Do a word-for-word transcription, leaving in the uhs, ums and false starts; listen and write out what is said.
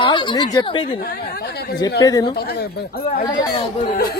నేను చెప్పేది చెప్పేది.